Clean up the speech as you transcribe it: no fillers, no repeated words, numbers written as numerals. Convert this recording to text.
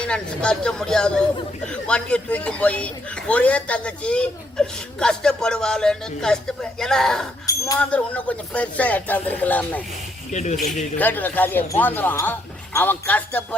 Finance கட்ட முடியாதோ, வண்டியை தூக்கி போய் ஒரே தங்கச்சி கஷ்டப்படுவாள்னு ஏன்னா மோந்திரம் இன்னும் கொஞ்சம் பெருசா எடுத்தாந்துருக்கலாமே. கேட்டுக்க காதிய மோந்திரம் அவன் கஷ்டப்பட்டு.